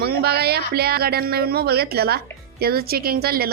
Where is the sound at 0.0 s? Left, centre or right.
Right.